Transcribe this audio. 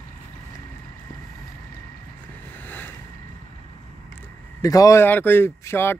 ݙکھاؤ یار کوئی شاٹ۔